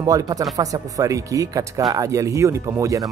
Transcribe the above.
Ambao walipata nafasi ya kufariki katika ajali hiyo ni pamoja na